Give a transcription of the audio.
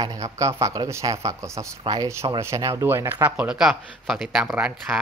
นะครับ ก็ฝากกดไลค์กดแชร์ฝากกด subscribe ช่องเรา Channel ด้วยนะครับผมแล้วก็ฝากติดตามร้านค้า